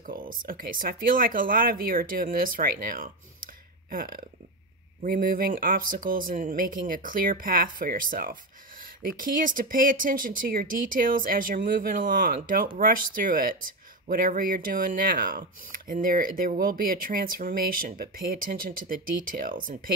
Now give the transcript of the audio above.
Okay, so I feel like a lot of you are doing this right now. Removing obstacles and making a clear path for yourself. The key is to pay attention to your details as you're moving along. Don't rush through it, whatever you're doing now. And there will be a transformation, but pay attention to the details and pay